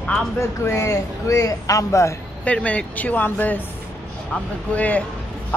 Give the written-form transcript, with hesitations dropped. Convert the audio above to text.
Amber, grey, grey, amber. Wait a minute, two ambers, amber, grey.